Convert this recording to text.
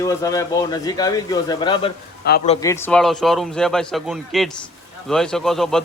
દિવસ હવે બહુ નજીક આવી ગયો છે, બરાબર? આપણો કિડ્સ વાળો શોરૂમ છે ભાઈ, સગુન કિડ્સ, જોઈ શકો છો.